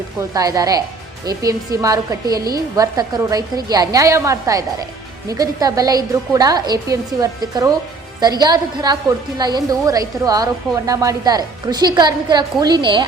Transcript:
ತೆಗೆದುಕೊಳ್ತಾ ಇದ್ದಾರೆ. ಎಪಿಎಂಸಿ ಮಾರುಕಟ್ಟೆಯಲ್ಲಿ ವರ್ತಕರು ರೈತರಿಗೆ ಅನ್ಯಾಯ ಮಾಡ್ತಾ ಇದ್ದಾರೆ. ನಿಗದಿತ ಬೆಲೆ ಇದ್ರೂ ಕೂಡ ಎಪಿಎಂಸಿ ವರ್ತಕರು ಸರಿಯಾದ ದರ ಕೊಡ್ತಿಲ್ಲ ಎಂದು ರೈತರು ಆರೋಪವನ್ನ ಮಾಡಿದ್ದಾರೆ. ಕೃಷಿ ಕಾರ್ಮಿಕರ ಕೂಲಿನೇ.